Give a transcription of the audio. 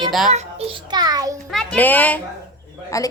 Da. Sky. Le.